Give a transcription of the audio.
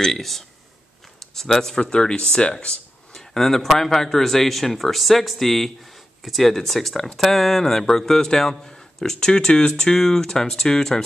So that's for 36. And then the prime factorization for 60, you can see I did 6 times 10, and I broke those down. There's two twos, 2 times 2 times